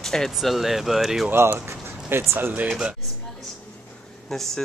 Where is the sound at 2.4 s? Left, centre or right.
Right.